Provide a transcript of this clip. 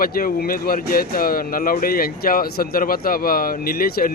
चे उमेदवार जे आहेत नलावडे यांच्या संदर्भात निलेश.